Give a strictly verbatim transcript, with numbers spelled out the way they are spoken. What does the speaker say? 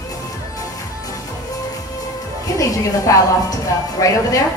Okay, ladies, you're gonna file off to the right over there.